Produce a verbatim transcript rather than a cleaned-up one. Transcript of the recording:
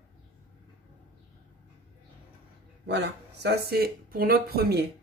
Voilà, ça c'est pour notre premier.